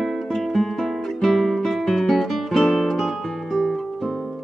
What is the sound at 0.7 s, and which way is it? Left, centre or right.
Guitar, centre.